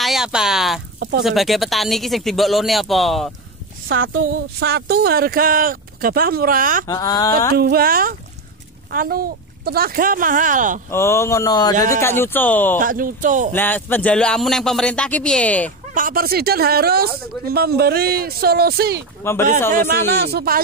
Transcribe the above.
Apa? Apa sebagai petani iki sing dimbok lone apa? Satu harga gabah murah. Kedua anu tenaga mahal. Oh, ngono. Ya. Jadi gak nyucuk. Gak nyucuk. Lah, penjalukanmu nang pemerintah ki piye? Pak Presiden harus memberi solusi. Memberi solusi. Bagaimana supaya